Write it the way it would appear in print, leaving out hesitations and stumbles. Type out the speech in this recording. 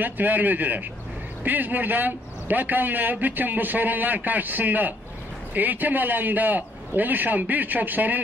Vermediler. Biz buradan bakanlığı bütün bu sorunlar karşısında eğitim alanında oluşan birçok sorun